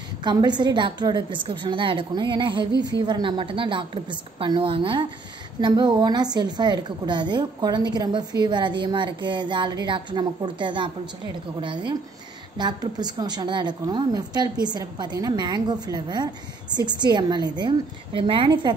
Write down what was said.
Compulsory டாக்டரோட ப்ரிஸ்கிரிப்ஷனில் தான் எடுக்கணும். ஏன்னா ஹெவி ஃபீவர்னால் மட்டும்தான் டாக்டர் ப்ரிஸ்கிரிப் பண்ணுவாங்க. நம்ம ஓனாக செல்ஃபாக எடுக்கக்கூடாது. குழந்தைக்கு ரொம்ப ஃபீவர் அதிகமாக இருக்குது, இது ஆல்ரெடி டாக்டர் நம்ம கொடுத்தது தான் அப்படின்னு சொல்லிட்டு எடுக்கக்கூடாது. டாக்டர் ப்ரிஸ்கிரிப்ஷனில் தான் எடுக்கணும். மெஃப்டால் பி சிரப் பார்த்தீங்கன்னா mango flavour 60 ml. இது மேனுஃபேக்சர்.